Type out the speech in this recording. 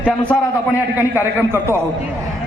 त्यानुसार आज आपण या ठिकाणी कार्यक्रम करतो आहोत.